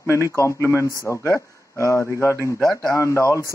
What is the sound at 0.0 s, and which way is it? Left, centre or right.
A man's voice, left.